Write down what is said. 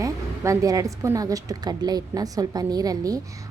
1-2 spoon ಆಗೋಷ್ಟು ಕಡಲೆ ಹಿಟ್ಟನ್ನ ಸ್ವಲ್ಪ ನೀರಲ್ಲಿ.